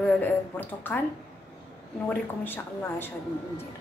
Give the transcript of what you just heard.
البرتقال. نوريكم ان شاء الله اش غادي ندير.